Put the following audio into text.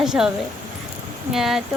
হবে। তো।